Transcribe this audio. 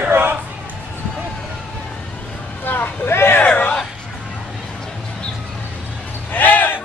There.